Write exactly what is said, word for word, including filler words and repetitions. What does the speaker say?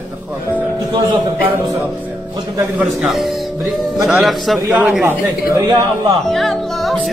دکتۆر زۆر پارە بۆ سەر. خۆشکم دەنگت بەرز کە. سارا قسە بکە، مەگری. يا الله. يا الله.